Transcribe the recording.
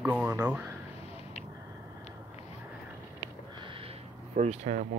Going though. First time.